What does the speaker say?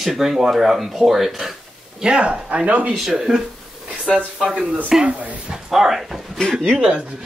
Should bring water out and pour it. Yeah, I know he should. Because that's fucking the smart way. All right. You guys.